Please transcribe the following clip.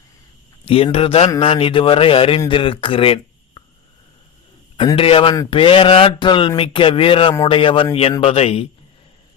என்றுதான் நான் இதுவரை அறிந்திருக்கிறேன். அன்றி அவன் பேராற்றல் மிக்க வீரமுடையவன் என்பதை.